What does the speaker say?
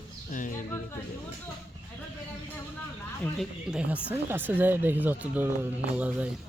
এইদিকে দেখাচ্ছেন, কাছে যায় দেখি যত দূর নেওয়া যায়।